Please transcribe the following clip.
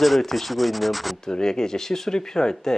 를 드시고 있는 분들에게 이제 시술이 필요할 때.